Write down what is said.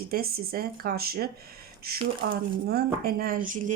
De size karşı şu anın enerjileri.